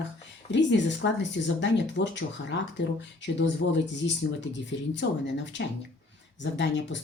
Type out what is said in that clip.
Різні за складністю завдання творчого характеру, що дозволить здійснювати диференційоване навчання. Завдання.